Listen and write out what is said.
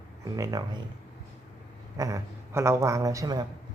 อันน้อยๆพอเราวางแล้วใช่ไหมครับ